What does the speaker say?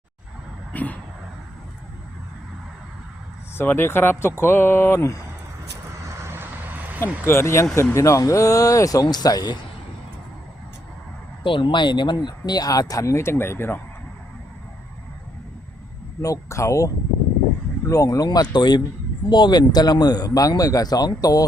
สวัสดีครับทุกคน มันเกิดอิหยังขึ้นพี่น้องเอ้ยสงสัย ต้นไม้เนี่ยมันมีอาถรรพ์หรือจังไหนพี่น้อง นกเขา ล่วงลงมาตุยบ่เว้นแต่ละมือบางมือก็สองโต